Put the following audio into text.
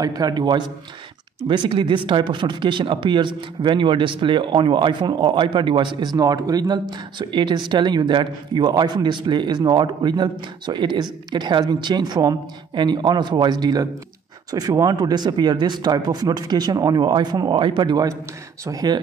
iPad device. Basically, this type of notification appears when your display on your iPhone or iPad device is not original. So it is telling you that your iPhone display is not original. So it has been changed from any unauthorized dealer. So if you want to disappear this type of notification on your iPhone or iPad device, so here